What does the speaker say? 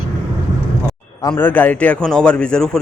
আমরা গাড়িটি এখন ওভারব্রিজের উপর।